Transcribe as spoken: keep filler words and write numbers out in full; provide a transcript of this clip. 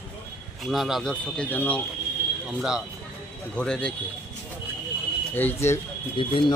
ওনার আদর্শকে যেন আমরা ধরে রেখে এই যে বিভিন্ন।